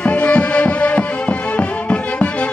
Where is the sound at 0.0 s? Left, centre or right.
Left.